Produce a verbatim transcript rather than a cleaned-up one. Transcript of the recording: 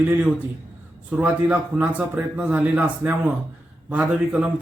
दिलेली होती. सुरुवातीला खुनाचा प्रयत्न झालेला असल्यामुळं भादवी कलम.